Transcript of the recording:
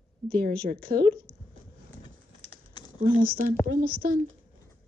There's your code. We're almost done. We're almost done.